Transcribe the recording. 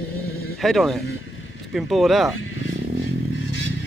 head on it. It's been bored out.